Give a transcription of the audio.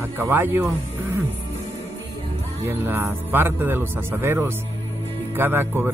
A caballo y en las partes de los asaderos y cada cobertura.